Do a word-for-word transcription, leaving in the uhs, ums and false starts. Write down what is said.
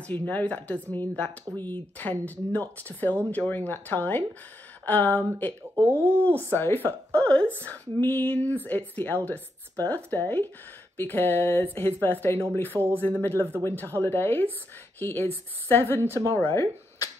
As you know, that does mean that we tend not to film during that time. Um, it also, for us, means it's the eldest's birthday, because his birthday normally falls in the middle of the winter holidays. He is seven tomorrow.